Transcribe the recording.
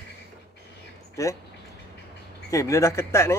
Okey. Okey, bila dah ketat ni.